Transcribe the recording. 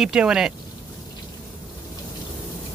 Keep doing it.